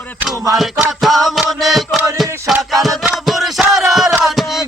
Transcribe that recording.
তোমার কথা মনে করি সকাল দুপুর সারা রাত।